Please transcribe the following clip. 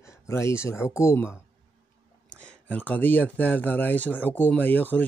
رئيس الحكومة. القضية الثالثة، رئيس الحكومة يخرج.